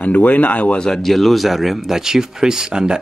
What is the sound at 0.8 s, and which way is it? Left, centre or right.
Speech, centre.